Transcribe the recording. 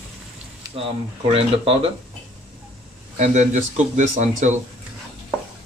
Some coriander powder, and then just cook this until